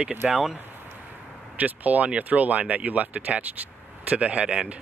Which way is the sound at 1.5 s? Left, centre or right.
Right.